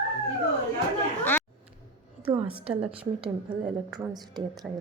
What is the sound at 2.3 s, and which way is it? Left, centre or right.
Speech, centre.